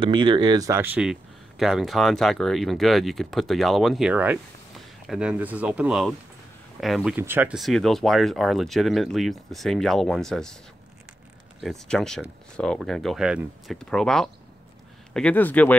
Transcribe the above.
The meter is actually having contact or even good. You can put the yellow one here, right? And then this is open load. And we can check to see if those wires are legitimately the same yellow ones as its junction. So we're going to go ahead and take the probe out. Again, this is a good way.